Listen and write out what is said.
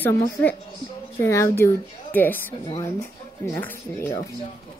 Some of it. Then I'll do this one next video.